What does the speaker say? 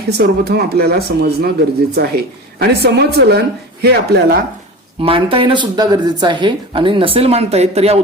हे सर्वप्रथम आपल्याला समजणं गरजेचं आहे आणि समचलन हे आपल्याला मांडता येणं सुद्धा गरजेचं आहे आणि नसेल मांडता येत तर या.